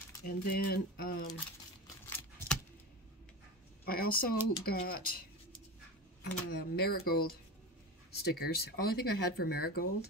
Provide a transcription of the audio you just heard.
And then I also got marigold stickers. Only thing I had for marigold.